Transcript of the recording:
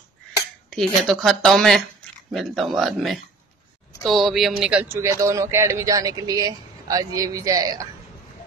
ठीक है, तो खाता हूँ मैं, मिलता हूँ बाद में। तो अभी हम निकल चुके हैं दोनों अकेडमी जाने के लिए। आज ये भी जाएगा।